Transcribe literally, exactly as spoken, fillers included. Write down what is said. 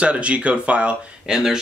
Out a G-code file, and there's